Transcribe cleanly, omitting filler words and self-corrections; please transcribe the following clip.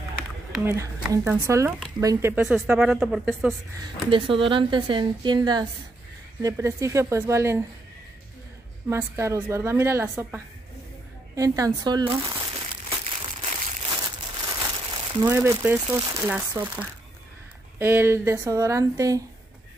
Mira, en tan solo 20 pesos. Está barato porque estos desodorantes en tiendas de prestigio pues valen más caros, ¿verdad? Mira la sopa. En tan solo 9 pesos la sopa. El desodorante.